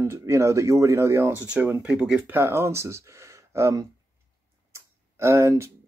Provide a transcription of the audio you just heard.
You know, that you already know the answer to, and people give pat answers. And